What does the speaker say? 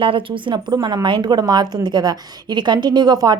చూసినప్పుడు మన మైండ్ కూడా మారుతుంది కదా. ఇది కంటిన్యూగా.